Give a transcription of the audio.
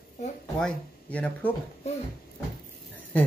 Yeah. Why? You gonna poop? Yeah.